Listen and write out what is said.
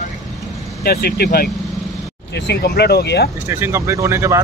65 station complete हो गया। Station complete होने के बाद।